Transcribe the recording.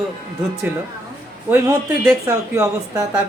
ধুচ্ছিল। ওই মুহূর্তেই দেখছাও কি অবস্থা। তার।